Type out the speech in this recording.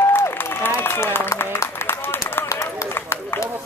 That's well hit.